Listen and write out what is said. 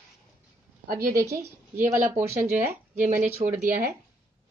अब ये देखिए, ये वाला पोर्शन जो है ये मैंने छोड़ दिया है।